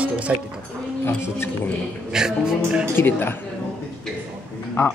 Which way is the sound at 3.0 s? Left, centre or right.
Left.